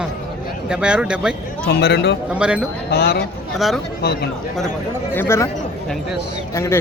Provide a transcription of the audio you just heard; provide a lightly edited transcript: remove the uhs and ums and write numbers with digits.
76 70 92 92 16 16 11. 11. ఏం పేరు? వెంకటేష్. వెంకటేష్.